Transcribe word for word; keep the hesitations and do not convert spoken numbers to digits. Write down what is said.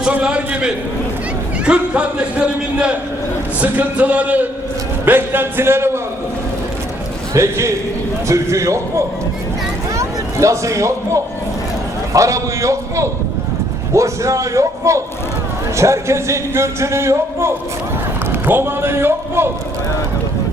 Unsurlar gibi Kürt kardeşlerimin de sıkıntıları, beklentileri vardır. Peki Türk'ün yok mu? Laz'ın yok mu? Arap'ın yok mu? Boşnak'ın yok mu? Çerkez'in, Gürcü'nün yok mu? Roman'ın yok mu?